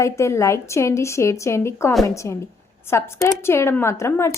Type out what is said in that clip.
అయితే లైక్ చేయండి, షేర్ చేయండి, కామెంట్ చేయండి. సబ్స్క్రైబ్ చేయడం మాత్రం మర్చిపోకండి.